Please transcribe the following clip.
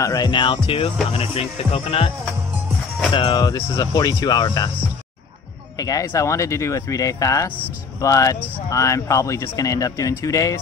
Right now too, I'm gonna drink the coconut. So this is a 42-hour fast. Hey guys, I wanted to do a 3-day fast, but I'm probably just gonna end up doing 2 days.